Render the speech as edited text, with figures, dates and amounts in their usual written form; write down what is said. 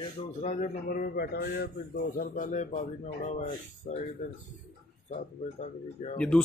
ये दूसरा जो नंबर में बैठा हुआ है, फिर 2 साल पहले बाजी में उड़ा हुआ है, इधर 7 बजे तक भी गया। ये।